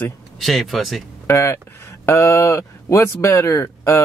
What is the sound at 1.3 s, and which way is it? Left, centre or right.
Speech, left.